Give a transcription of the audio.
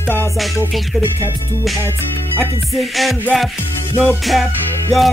Styles. I go from fitted caps to hats. I can sing and rap, no cap. Y'all.